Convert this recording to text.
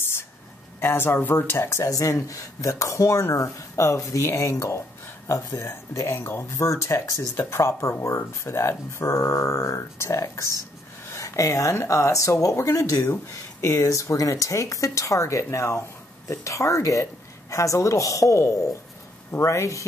As our vertex, as in the corner of the angle. Of the angle. Vertex is the proper word for that. Vertex. And so what we're going to do is we're going to take the target now. The target has a little hole right